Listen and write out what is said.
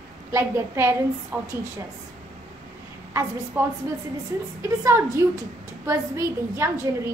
like their parents or teachers. As responsible citizens, it is our duty to persuade the young generation.